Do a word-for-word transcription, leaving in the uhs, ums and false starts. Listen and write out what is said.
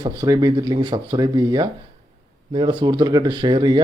Subscribe ചെയ്തിട്ടില്ലെങ്കിൽ subscribe ചെയ്യുക, നിങ്ങളുടെ സുഹൃത്തുക്കൾക്കായിട്ട് ഷെയർ ചെയ്യുക.